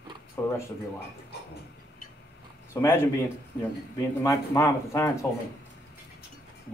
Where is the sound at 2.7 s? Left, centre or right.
Centre.